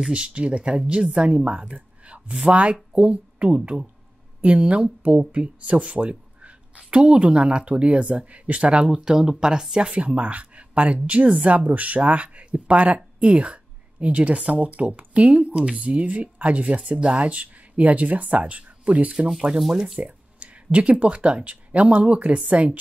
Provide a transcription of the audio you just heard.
Desistida, aquela desanimada. Vai com tudo e não poupe seu fôlego. Tudo na natureza estará lutando para se afirmar, para desabrochar e para ir em direção ao topo, inclusive adversidades e adversários. Por isso que não pode amolecer. Dica importante, é uma lua crescente.